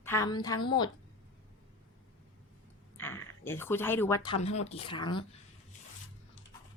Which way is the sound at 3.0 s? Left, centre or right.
Centre.